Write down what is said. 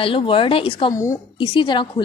Yellow bird है, इसका मुंह इसी तरह खुला।